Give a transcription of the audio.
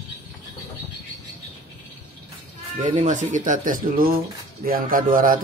Ya, ini masih kita tes dulu di angka 200.